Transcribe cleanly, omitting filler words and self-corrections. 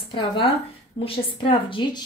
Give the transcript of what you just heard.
Sprawa, muszę sprawdzić.